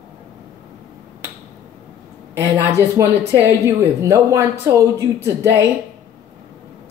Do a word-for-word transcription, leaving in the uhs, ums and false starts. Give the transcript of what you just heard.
And I just want to tell you, if no one told you today,